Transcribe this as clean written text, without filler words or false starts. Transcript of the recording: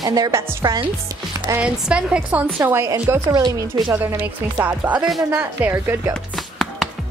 And they're best friends. And Sven picks on Snow White, and goats are really mean to each other, and it makes me sad. But other than that, they are good goats.